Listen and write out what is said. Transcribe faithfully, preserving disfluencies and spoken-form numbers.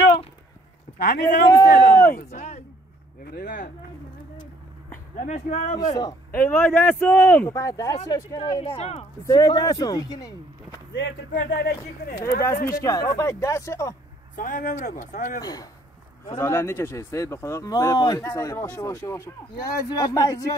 همین دارم مستعدم. ای وای دستم. دستش کنه اینا. سه دستم. زیر تو پرده الکی کنه. سه دست میشکن. بابا دست آ. سایه ببره با، سایه ببره با. خجالت نکشه سید به خدا. وای. باشه باشه باشه. یه.